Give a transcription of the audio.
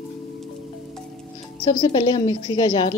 सबसे पहले हम मिक्सी का जार।